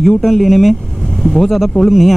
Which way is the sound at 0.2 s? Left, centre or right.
Centre.